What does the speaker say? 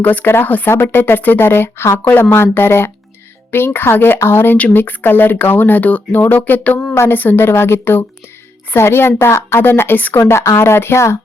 ನಿನ್ಗೋಸ್ಕರ ಹೊಸ ಬಟ್ಟೆ ತರಿಸಿದ್ದಾರೆ, ಹಾಕೊಳ್ಳಮ್ಮ ಅಂತಾರೆ. ಪಿಂಕ್ ಹಾಗೆ orange mix colour gown ಅದು ನೋಡೋಕೆ ತುಂಬಾನೇ ಸುಂದರವಾಗಿತ್ತು. ಸರಿ ಅಂತ ಅದನ್ನ ಇಸ್ಕೊಂಡ ಆರಾಧ್ಯ.